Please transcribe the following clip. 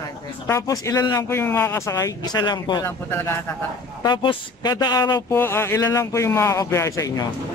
Tapos ilan lang po yung makakasakay? Isa lang po. Isa lang po talaga sasakay. Tapos kada araw po, ilan lang po yung makakabiyahe sa inyo?